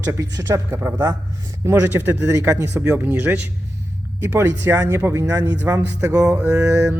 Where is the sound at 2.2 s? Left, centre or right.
Right.